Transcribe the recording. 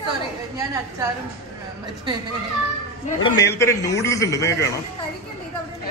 Sorry, ഞാൻ അച്ചാറും മറ്റേ ഇവിടെ മേലത്തെ നൂഡിൽസ് ഉണ്ട്, നിങ്ങൾക്ക് വേണോ? കഴിക്കണ്ടേ? ഇത് അവിടെ.